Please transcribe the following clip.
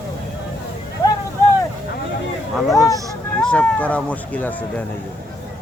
মানুষ হিসাব করা মুশকিল আছে। দেন এই যে।